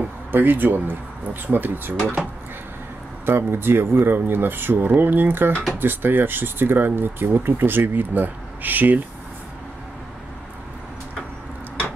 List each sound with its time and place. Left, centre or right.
0.3 s speech: right
3.3 s speech: right